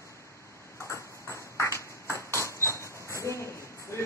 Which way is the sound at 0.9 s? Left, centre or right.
Left.